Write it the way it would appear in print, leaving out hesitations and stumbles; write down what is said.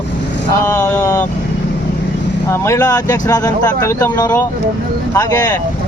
ಮಹಿಳಾ ಅಧ್ಯಕ್ಷರಾದಂಥ ಕವಿತಮ್ಮನವರು, ಹಾಗೆ.